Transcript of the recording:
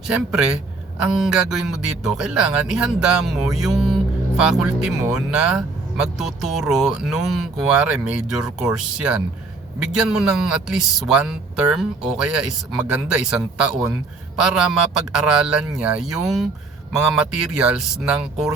Siyempre, ang gagawin mo dito, kailangan ihanda mo yung faculty mo na magtuturo nung kunwari major course yan. Bigyan mo ng at least one term o kaya maganda isang taon para mapag-aralan niya yung mga materials ng course.